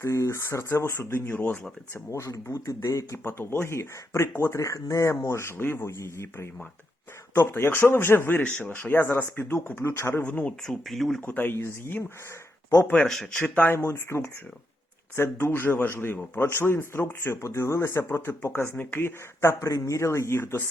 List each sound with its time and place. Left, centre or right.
0.0 s speech: left
2.0 s speech: left
10.2 s speech: left
10.6 s speech: centre
11.2 s speech: left
13.7 s speech: left
17.4 s speech: left
19.6 s speech: left